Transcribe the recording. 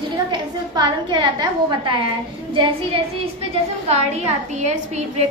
बिजली का कैसे उत्पादन किया जाता है वो बताया है। जैसी जैसी इस पे जैसे गाड़ी आती है, स्पीड ब्रेक।